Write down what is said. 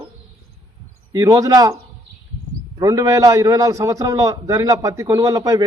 ఈ రోజున 2024 సంవత్సరంలో జరిగిన పత్తి కొనుగోళ్లపై.